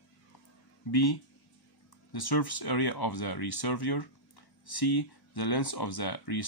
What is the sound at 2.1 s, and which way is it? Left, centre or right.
Speech, left.